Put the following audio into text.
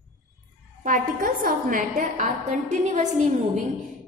Particles of matter are continuously moving.